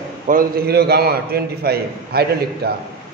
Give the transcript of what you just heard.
পরবর্তীতে hero gamma 25 হাইড্রোলিকটা।